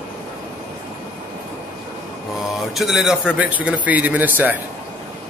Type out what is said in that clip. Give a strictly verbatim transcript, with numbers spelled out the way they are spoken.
Oh, took the lid off for a bit, so we're going to feed him in a sec.